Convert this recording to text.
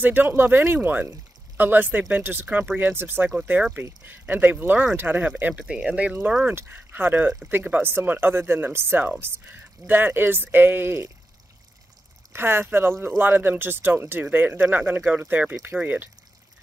They don't love anyone unless they've been to comprehensive psychotherapy and they've learned how to have empathy and they learned how to think about someone other than themselves. That is a path that a lot of them just don't do. They're not going to go to therapy, period.